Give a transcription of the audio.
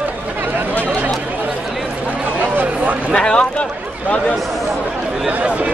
ناحية واحدة.